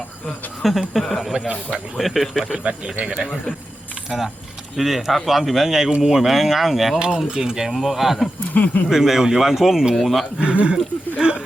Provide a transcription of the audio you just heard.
มากินก่อน มากินบัดดีให้กันได้ นั่นน่ะ ทีนี้ทักตอนถึงแม่ไงกูมูแม่ง้างไง บ่ผมเก่งใจผมบ่กล้าหรอก เป็นไงหุ่นอยู่บ้านโค้งหนูเนาะ